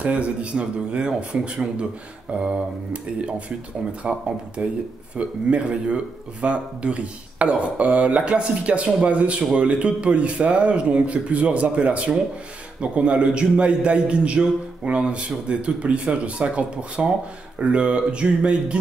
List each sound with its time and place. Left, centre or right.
0.0 s a man's voice: right